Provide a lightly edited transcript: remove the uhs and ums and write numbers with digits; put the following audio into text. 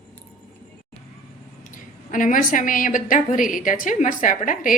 અને મરચાં મેં અહીંયા બધા ભરી લીધા છે. મરચાં આપણા.